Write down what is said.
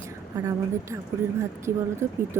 আর আমাদের ঠাকুরের ভাত কি বলতো, পিতল।